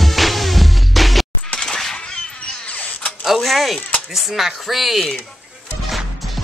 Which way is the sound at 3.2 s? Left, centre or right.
Centre.